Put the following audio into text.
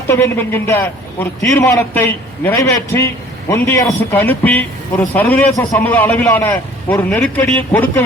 வேண்டும் என்கின்ற ஒரு தீர்மானத்தை நிறைவேற்றி ஒன்றிய அரசுக்கு அனுப்பி ஒரு சர்வதேச சமூக அளவிலான ஒரு நெருக்கடியை கொடுக்க.